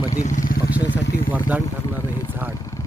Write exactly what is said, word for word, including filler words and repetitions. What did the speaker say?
मधील पक्ष्यांसाठी वरदान ठरणारं हे झाड.